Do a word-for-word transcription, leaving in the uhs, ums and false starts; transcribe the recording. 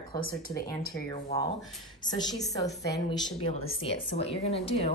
Closer to the anterior wall. So she's so thin, we should be able to see it. So what you're gonna do